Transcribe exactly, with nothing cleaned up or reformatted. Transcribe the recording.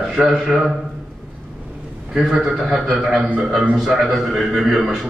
الشاشة. كيف تتحدث عن المساعدات الأجنبية المشروعة؟